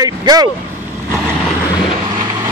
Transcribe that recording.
Go!